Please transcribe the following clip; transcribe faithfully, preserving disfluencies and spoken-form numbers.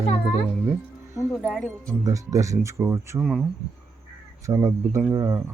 కూడా ఉంది, దర్శించుకోవచ్చు మనం. చాలా అద్భుతంగా.